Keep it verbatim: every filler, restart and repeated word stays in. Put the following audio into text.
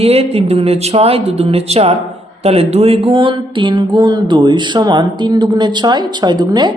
দিয়ে তিন দুগুণে ছয়, দু দুগুণে চার, তাহলে দুই গুণ তিন গুণ দুই সমান তিন দুগুণে ছয়, ছয় দুগুণে।